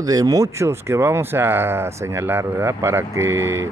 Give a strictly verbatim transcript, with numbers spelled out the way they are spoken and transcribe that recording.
De muchos que vamos a señalar, ¿verdad? Para que